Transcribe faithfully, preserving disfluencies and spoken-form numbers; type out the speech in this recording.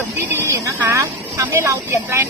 ที่ดีนะคะทำให้เราเปลี่ยนแปลง